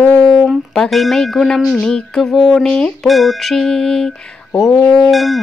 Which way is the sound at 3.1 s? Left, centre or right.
Centre.